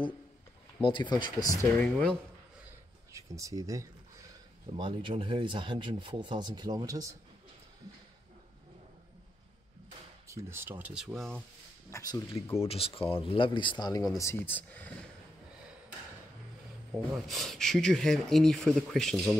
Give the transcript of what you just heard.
Multifunctional steering wheel, as you can see there. The mileage on her is 104,000 kilometers. Keyless start as well. Absolutely gorgeous car. Lovely styling on the seats. All right. Should you have any further questions on